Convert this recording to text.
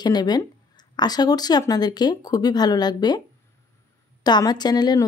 নেবেন। আশা করছি আপনাদেরকে খুবই ভালো লাগবে। তো আমার চ্যানেলে।